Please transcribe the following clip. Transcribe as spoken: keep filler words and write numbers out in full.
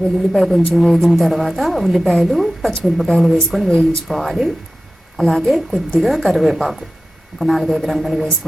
వెల్లుల్లిపాయ కొంచెం వేగిన తర్వాత ఉల్లిపాయలు, పచ్చిమిరపకాయలు వేసుకొని వేయించుకోవాలి. అలాగే కొద్దిగా కరివేపాకు ఒక నాలుగైదు రెమ్మలు వేసుకొని.